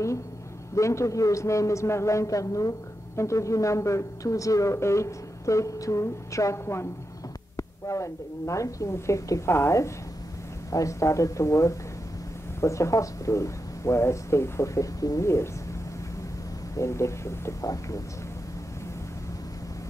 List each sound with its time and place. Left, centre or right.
0.7 s speech: left
15.2 s speech: left
16.7 s speech: left